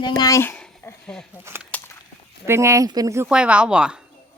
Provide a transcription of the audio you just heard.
ยังไง เป็นไง เป็นคือควายเว้าบ่?